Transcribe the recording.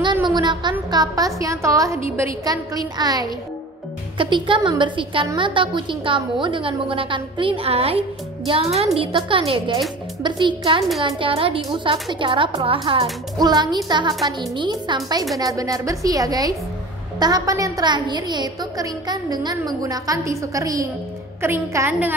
Dengan menggunakan kapas yang telah diberikan Clean Eye. Ketika membersihkan mata kucing kamu dengan menggunakan Clean Eye, jangan ditekan ya guys. Bersihkan dengan cara diusap secara perlahan. Ulangi tahapan ini sampai benar-benar bersih ya guys. Tahapan yang terakhir yaitu keringkan dengan menggunakan tisu kering. Keringkan dengan